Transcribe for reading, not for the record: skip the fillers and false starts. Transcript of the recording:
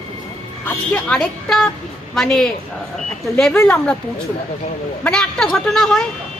আজকে আরেকটা মানে একটা লেভেল আমরা পৌঁছলাম। মানে একটা ঘটনা হয়।